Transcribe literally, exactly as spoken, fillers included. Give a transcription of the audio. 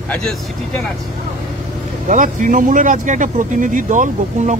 As a citizen আছি। দাদা, তৃণমূলের আজকে একটা প্রতিনিধি দল গোকুলনগর।